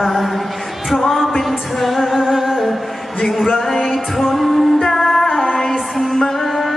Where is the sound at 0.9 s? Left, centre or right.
Centre.